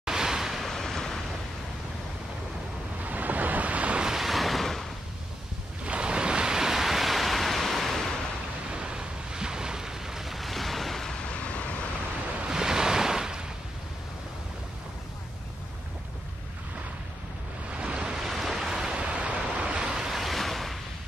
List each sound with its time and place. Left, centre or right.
0.0 s a sound: centre
0.7 s a sound: centre
3.0 s waves: right
4.0 s waves: centre
5.9 s waves: centre
8.6 s waves: centre
11.2 s vehicle: left
12.4 s waves: centre
17.7 s waves: right
18.2 s waves: centre
18.9 s waves: right
20.1 s waves: centre